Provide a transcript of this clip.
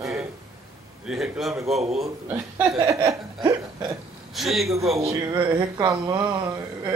Ele reclama igual o outro. Xinga igual o outro. Reclamando.